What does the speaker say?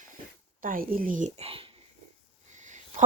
ตายอีหลี